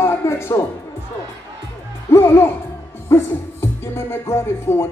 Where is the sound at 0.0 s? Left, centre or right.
Left.